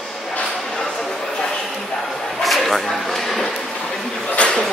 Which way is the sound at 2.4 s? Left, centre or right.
Centre.